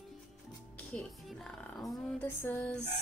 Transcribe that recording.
Okay, now this is